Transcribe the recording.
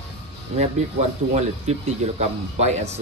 We have big one, 250 kilogram, white and.